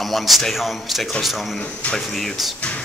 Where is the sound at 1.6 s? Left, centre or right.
Left.